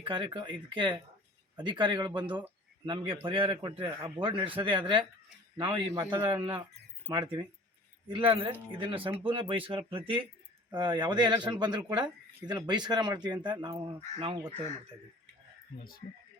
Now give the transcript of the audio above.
ಕಾರ್ಯಕ್ರಮ ಇದಕ್ಕೆ ಅಧಿಕಾರಿಗಳು ಬಂದು ನಮಗೆ ಪರಿಹಾರ ಕೊಟ್ಟರೆ, ಆ ಬೋರ್ಡ್ ನಡೆಸೋದೇ ಆದರೆ ನಾವು ಈ ಮತದಾನ ಮಾಡ್ತೀವಿ. ಇಲ್ಲಾಂದರೆ ಇದನ್ನು ಸಂಪೂರ್ಣ ಬಹಿಷ್ಕಾರ, ಪ್ರತಿ ಯಾವುದೇ ಎಲೆಕ್ಷನ್ ಬಂದರೂ ಕೂಡ ಇದನ್ನು ಬಹಿಷ್ಕಾರ ಮಾಡ್ತೀವಿ ಅಂತ ನಾವು ಒತ್ತಾಯ ಮಾಡ್ತಾಯಿದ್ದೀವಿ.